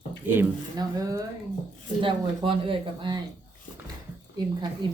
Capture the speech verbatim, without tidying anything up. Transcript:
อิ่ม น้องเอ้ยจะอวยพรเอ้ยกับอ้าย อิ่มคักอิ่ม